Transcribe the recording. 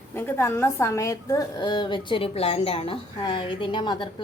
നിങ്ങൾക്ക് തന്ന സമയത്ത് വെച്ചൊരു പ്ലാന്റാണ്. ഇതിന്റെ മദർ.